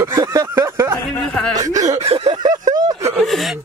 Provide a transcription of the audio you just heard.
I give you a hug.